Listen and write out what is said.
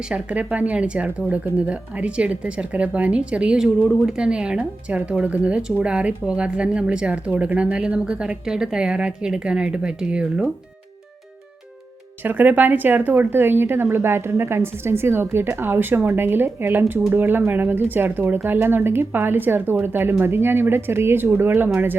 ശർക്കരപ്പാനിയാണ് ചേർത്ത് കൊടുക്കുന്നത്. അരിച്ചെടുത്ത ശർക്കരപ്പാനി ചെറിയ ചൂടോടുകൂടി തന്നെയാണ് ചേർത്ത് കൊടുക്കുന്നത്. ചൂടാറി പോകാതെ തന്നെ നമ്മൾ ചേർത്ത് കൊടുക്കണം. എന്നാലേ നമുക്ക് കറക്റ്റായിട്ട് തയ്യാറാക്കി എടുക്കാനായിട്ട് പറ്റുകയുള്ളൂ. ശർക്കരപ്പാനി ചേർത്ത് കൊടുത്തു കഴിഞ്ഞിട്ട് നമ്മൾ ബാറ്ററിന്റെ കൺസിസ്റ്റൻസി നോക്കിയിട്ട് ആവശ്യമുണ്ടെങ്കിൽ ഇളം ചൂടുവെള്ളം വേണമെങ്കിൽ ചേർത്ത് കൊടുക്കുക. അല്ലാന്നുണ്ടെങ്കിൽ പാല് ചേർത്ത് കൊടുത്താലും മതി. ഞാനിവിടെ ചെറിയ ചൂടുവെള്ളമാണ്.